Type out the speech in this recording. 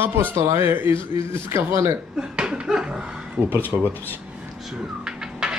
Apostola je iz kafane. U prcko, gotov si. Sigurno.